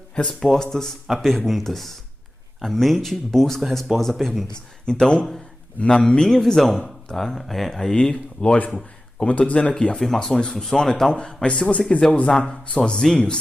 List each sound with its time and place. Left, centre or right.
0.3 s a man's voice: centre
4.8 s a man's voice: centre
9.9 s a man's voice: centre